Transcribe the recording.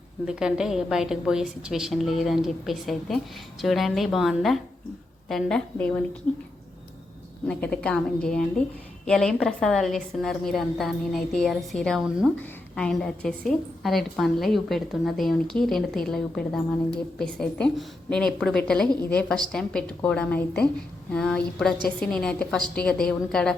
ఎందుకంటే బయటకు పోయే సిచ్యువేషన్ లేదని చెప్పేసి అయితే. చూడండి బాగుందా దండ దేవునికి? నాకైతే కామెంట్ చేయండి. ఇలా ఏం ప్రసాదాలు చేస్తున్నారు మీరంతా? నేనైతే ఇవాళ సీరా ఉన్ను అండ్ వచ్చేసి అరటి పండ్లే చూపెడుతున్నా దేవునికి. రెండు తీర్ల చూపెడదామని చెప్పేసి అయితే నేను ఎప్పుడు పెట్టలే, ఇదే ఫస్ట్ టైం పెట్టుకోవడం అయితే. ఇప్పుడు వచ్చేసి నేనైతే ఫస్ట్ ఇక దేవుని కాడ.